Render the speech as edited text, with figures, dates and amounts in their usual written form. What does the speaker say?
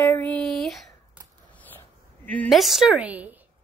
Mystery.